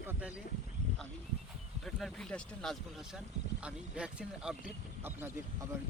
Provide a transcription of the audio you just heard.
হাসপাতালে আমি veterinary field assistant Nazmul Hasan. আমি ভ্যাকসিনের আপডেট আপনাদের আবার।